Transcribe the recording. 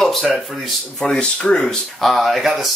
Phillips head for these screws. I got this.